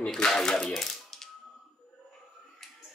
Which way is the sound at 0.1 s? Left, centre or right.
Centre.